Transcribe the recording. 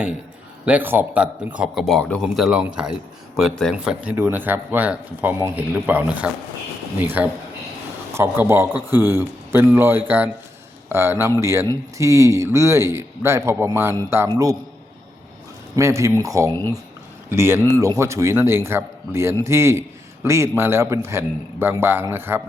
และขอบตัดเป็นขอบกระบอกเดี๋ยวผมจะลองฉายเปิดแสงแฟลชให้ดูนะครับ ว่าพอมองเห็นหรือเปล่านะครับ นี่ครับ ขอบกระบอกก็คือเป็นรอยการนำเหรียญที่เลื่อยได้พอประมาณตามรูป แม่พิมพ์ของ เหรียญหลวงพ่อฉุยนั่นเองครับ เหรียญที่รีดมาแล้วเป็นแผ่นบางๆนะครับ